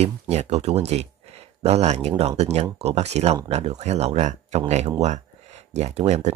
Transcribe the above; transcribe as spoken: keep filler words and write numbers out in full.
Nhà cô chú anh chị. Đó là những đoạn tin nhắn của bác sĩ Long đã được hé lộ ra trong ngày hôm qua. Và chúng em tin.